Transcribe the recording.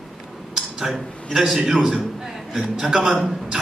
자, 이다희 씨 일로 오세요. 네, 잠깐만.